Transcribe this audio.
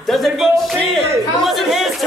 Doesn't mean shit. It wasn't his